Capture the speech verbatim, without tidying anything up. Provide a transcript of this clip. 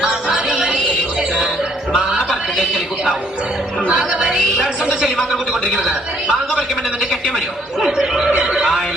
മാങ്ങ പറിക്കട്ടെ, ചെളി കുത്താവൂ. എന്താ ചെളി മാത്രം കുത്തിക്കൊണ്ടിരിക്കുന്നത്? മാങ്ങ പറിക്കുമ്പോ നിന്റെ കെട്ടിയ മതിയോ?